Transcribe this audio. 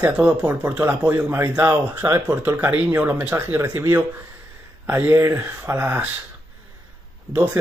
A todos por todo el apoyo que me habéis dado, ¿sabes? Por todo el cariño, los mensajes que he recibido. Ayer a las 12.